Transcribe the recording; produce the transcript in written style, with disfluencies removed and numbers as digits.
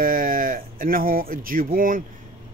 انه تجيبون.